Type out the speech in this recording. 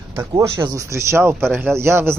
Також я зустрічав перегляд. Ви